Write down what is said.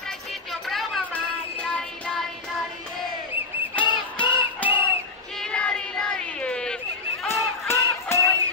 Hai sitio pra unha máis. Hilari, hilari, hilari, eh. Oh, oh, oh, hilari, hilari, eh. Oh, oh, oh.